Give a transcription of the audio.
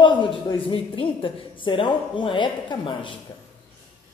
De 2030 serão uma época mágica.